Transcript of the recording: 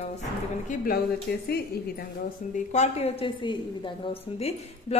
వస్తుంది మనకి. బ్లౌజ్ వచ్చేసి ఈ విధంగా వస్తుంది. క్వాలిటీ వచ్చేసి ఈ విధంగా వస్తుంది.